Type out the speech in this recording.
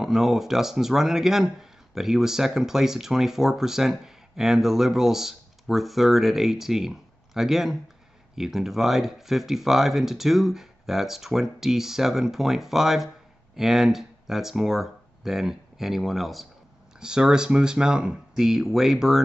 Know if Dustin's running again, but he was second place at 24%, and the Liberals were third at 18. Again, you can divide 55 into 2, that's 27.5, and that's more than anyone else. Souris Moose Mountain, the Weyburn.